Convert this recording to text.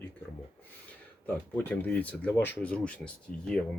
І кермо. Так, потім дивіться, для вашої зручності є у